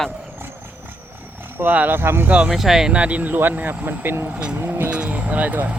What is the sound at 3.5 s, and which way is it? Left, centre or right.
Speech, right.